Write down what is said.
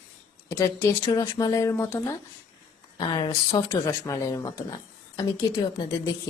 এটার টেস্টও রসমালাইয়ের মতো না, আর সফটও রসমালাইয়ের মতো না। আমি কেটেও আপনাদের দেখিয়ে।